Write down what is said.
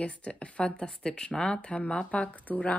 Jest fantastyczna ta mapa, która